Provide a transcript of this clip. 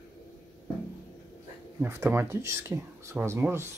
Автоматически, с возможностью.